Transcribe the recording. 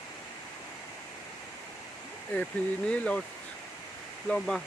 AP ni laoma.